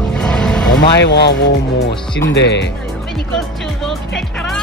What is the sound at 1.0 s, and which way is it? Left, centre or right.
Speech, left.